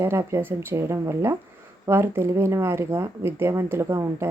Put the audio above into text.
అక్షరాభ్యాసం చేయడం వల్ల వారు తెలివైన వారిగా, విద్యావంతులుగా ఉంటారు.